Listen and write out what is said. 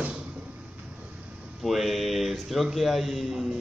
Pues creo que hay.